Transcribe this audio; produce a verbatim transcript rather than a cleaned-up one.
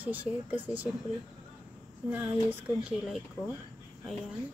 I-share kasi syempre inaayos kong kilay ko. Ayan.